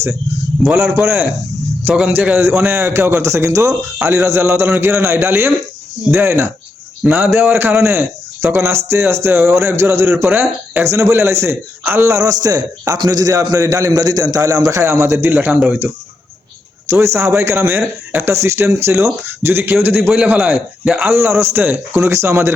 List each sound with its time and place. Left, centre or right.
1.0 s speech: right
1.9 s a man's voice: centre
2.6 s a man's voice: right
10.2 s speech: right
10.8 s a man's voice: right
15.4 s speech: centre
16.9 s a man's voice: right
20.1 s a man's voice: centre
21.1 s a man's voice: right